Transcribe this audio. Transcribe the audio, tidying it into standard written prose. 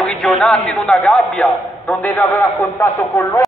Imprigionato in una gabbia, non deve avere contatto con l'uomo.